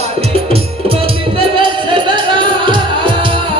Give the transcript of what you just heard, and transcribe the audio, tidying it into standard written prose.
নদীতে ভেসে বেড়ায়।